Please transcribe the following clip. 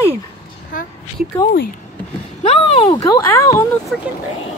Huh? Keep going. No, go out on the freaking thing.